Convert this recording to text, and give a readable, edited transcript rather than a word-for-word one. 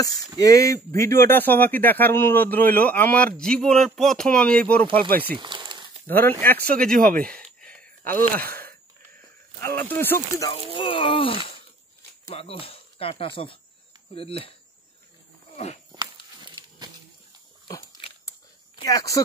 এই ভিডিওটা সবাইকে দেখার অনুরোধ রইল। আমার জীবনের প্রথম আমি এই বড় ফল পাইছি, ধরেন 100 কেজি হবে। আল্লাহ আল্লাহ তুমি শক্তি দাও। মাগো কাঁটা সব ঘুরে দিলে। 100।